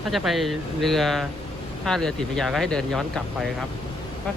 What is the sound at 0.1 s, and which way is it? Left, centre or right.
Speech, centre.